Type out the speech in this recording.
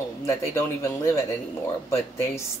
That they don't even live at anymore, but they